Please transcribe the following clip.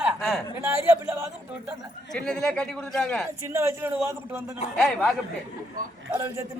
என்ன அரியா பிள்ளை வாக்கப்பட்டு விட்டாங்க. சின்னதுல கட்டி கொடுத்துட்டாங்க. சின்ன வயசுல வாக்கப்பட்டு வந்தாங்க. ஏய் வாக்கப்பட்டு. கடவுள் சத்தியமா.